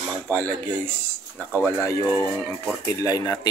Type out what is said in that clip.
Mang palad guys, nakawala yung imported line natin.